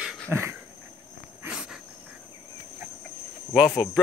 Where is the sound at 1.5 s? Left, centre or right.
Centre.